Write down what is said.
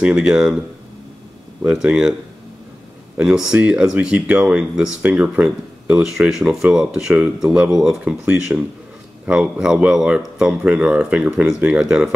It again, lifting it, and you'll see as we keep going, this fingerprint illustration will fill up to show the level of completion, how well our thumbprint or our fingerprint is being identified.